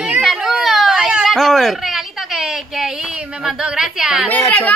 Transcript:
Saludos. A ver. El regalito que ahí me mandó, gracias.